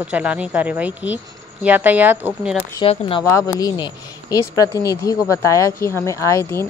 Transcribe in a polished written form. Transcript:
चालानी कार्रवाई की। यातायात उप निरीक्षक नवाब अली ने इस प्रतिनिधि को बताया कि हमें आए दिन।